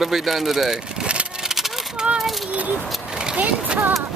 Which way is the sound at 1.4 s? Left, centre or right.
Centre.